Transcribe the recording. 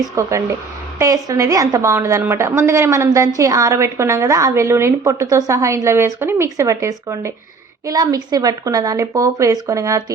తీసుకోకండి, టేస్ట్ అనేది అంత బాగుండదు అనమాట. ముందుగానే మనం దంచి ఆరబెట్టుకున్నాం కదా, ఆ వెల్లుల్లిని పొట్టుతో సహా ఇందులో వేసుకొని మిక్సీ పట్టేసుకోండి. ఇలా మిక్సీ పట్టుకున్న దాన్ని పోపు వేసుకొని.